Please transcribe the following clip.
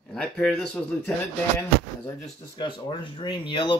And I paired this with Lieutenant Dan, as I just discussed, Orange Dream, Yellow